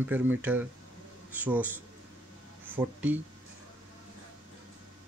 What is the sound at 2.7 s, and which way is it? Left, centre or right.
Speech, centre.